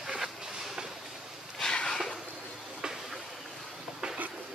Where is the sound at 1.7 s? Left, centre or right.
Left.